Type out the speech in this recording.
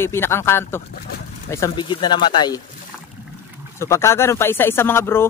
Pinakang kanto. May isang bigid na namatay. So pagka ganun, pa isa-isa mga bro.